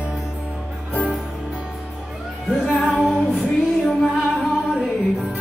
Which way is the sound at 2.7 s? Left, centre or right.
Left.